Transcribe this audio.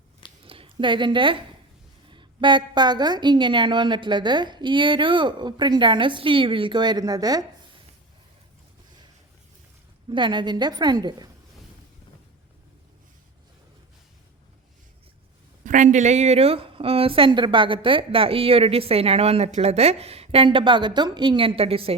ഇതിന്റെ ബാക്ക് ഭാഗം ഇങ്ങനെയാണ് വന്നിട്ടുള്ളത്. ഈ ഒരു പ്രിന്റാണ് സ്ലീവിലേക്ക് വരുന്നത്. ഇതാണ് ഇതിന്റെ ഫ്രണ്ട്. ഫ്രണ്ടിലെ ഈ ഒരു സെൻറ്റർ ഭാഗത്ത് ഈ ഒരു ഡിസൈനാണ് വന്നിട്ടുള്ളത്. രണ്ട് ഭാഗത്തും ഇങ്ങനത്തെ ഡിസൈൻ.